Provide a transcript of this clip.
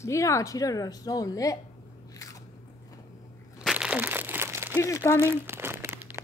These hot Cheetos are so lit. Cheese is coming.